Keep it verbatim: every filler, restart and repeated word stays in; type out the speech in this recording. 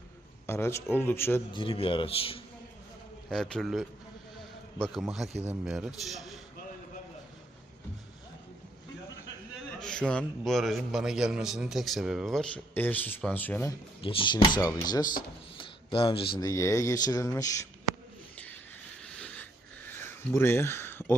Araç oldukça diri bir araç. Her türlü bakımı hak eden bir araç. Şu an bu aracın bana gelmesinin tek sebebi var. Air süspansiyona geçişini sağlayacağız. Daha öncesinde Y'ye geçirilmiş. Buraya.